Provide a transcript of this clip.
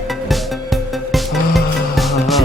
(no speech)